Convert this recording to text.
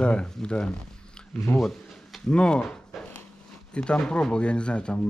Да. Вот. Но и там пробыл, я не знаю, там.